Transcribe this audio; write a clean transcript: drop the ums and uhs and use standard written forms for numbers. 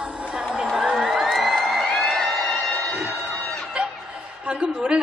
감사합니다. 방금 노래가.